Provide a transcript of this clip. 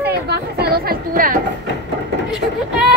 Bajas a dos alturas.